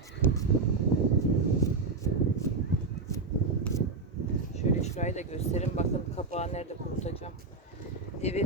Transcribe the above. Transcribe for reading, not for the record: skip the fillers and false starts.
Şöyle şurayı da göstereyim. Bakın kabağı nerede kurutacağım. Evin.